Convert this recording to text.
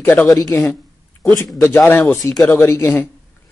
Category के हैं, कुछ दज्जाल हैं वो सी कैटेगरी के हैं।